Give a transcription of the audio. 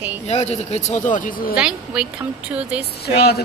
然后就是可以操作，就是 Then we come to this screen. 像这。